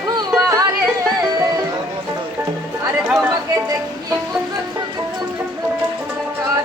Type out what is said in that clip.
আরে তোমাকে দেখি।